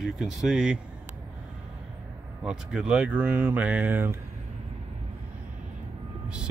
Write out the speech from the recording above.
You can see lots of good leg room, and you